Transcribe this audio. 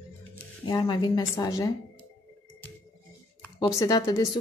Iar mai vin mesaje. Obsedată de